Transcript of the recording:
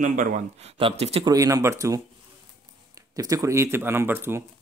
Number 1. طب تفتكروا إيه number 2؟ تفتكروا إيه تبقى number 2؟